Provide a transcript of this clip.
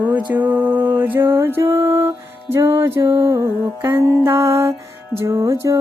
ಜೋ ಜೋ ಜೋ ಜೋ ಜೋ ಕಂದ, ಜೋ ಜೋ.